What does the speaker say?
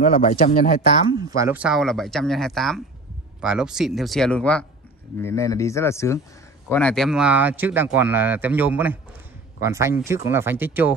Nó là 700 x 28 và lốp sau là 700 x 28 và lốp xịn theo xe luôn các bác. Nên là đi rất là sướng. Con này tem trước đang còn là tem nhôm quá này. Còn phanh trước cũng là phanh Techo.